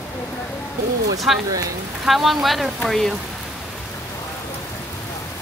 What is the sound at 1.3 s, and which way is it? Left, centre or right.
Speech, centre.